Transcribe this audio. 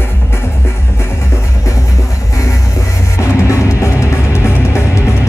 (no speech)